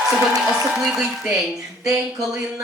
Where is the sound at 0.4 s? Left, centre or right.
Centre.